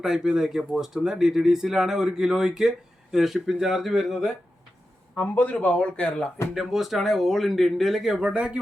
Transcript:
Type ചെയ്ത് അയക്കുക post. DTDCയിലാണ് ഒരു കിലോയ്ക്ക് ഷിപ്പിംഗ് ചാർജ് വരുന്നത് 50 രൂപ all Kerala. Indian post ആണ് ഓൾ ഇന്ത്യ. ഇന്ത്യയിലേക്ക് എവിടേക്ക്.